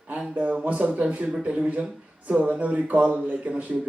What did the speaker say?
And most of the time she'll be television. So whenever you call, like, she'll be.